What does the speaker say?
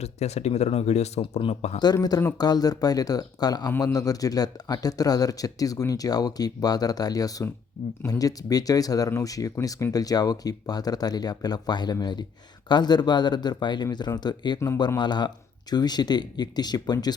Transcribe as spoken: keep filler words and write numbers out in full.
त्यासाठी मित्रांनो, व्हिडिओ संपूर्ण पहा. तर मित्रांनो, काल जर पाहिले तर काल अहमदनगर जिल्ह्यात अठ्याहत्तर हजार छत्तीस गुणीची आवक ही बाजारात आली असून म्हणजेच बेचाळीस हजार नऊशे एकोणीस क्विंटलची आवक ही बाजारात आलेली आपल्याला पाहायला मिळाली. काल जर बाजारात जर पाहिले मित्रांनो, तर एक नंबर माल हा चोवीसशे ते एकतीसशे पंचवीस.